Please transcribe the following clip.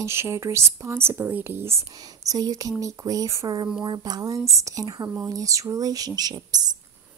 and shared responsibilities so you can make way for more balanced and harmonious relationships.